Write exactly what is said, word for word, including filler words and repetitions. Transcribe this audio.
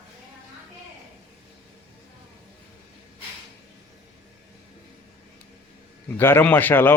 Garam masala.